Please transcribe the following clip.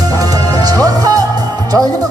좋다. 자, 이게.